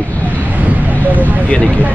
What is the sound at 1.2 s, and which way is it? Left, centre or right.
Speech, left.